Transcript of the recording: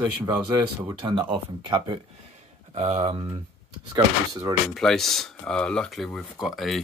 Station valves there, so we'll turn that off and cap it. Scale reducer is already in place. Luckily we've got a